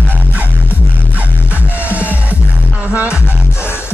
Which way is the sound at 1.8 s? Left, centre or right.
Right.